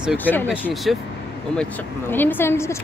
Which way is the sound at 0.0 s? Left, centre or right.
Centre.